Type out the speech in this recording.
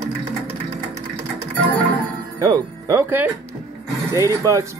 Oh, okay. It's 80 bucks.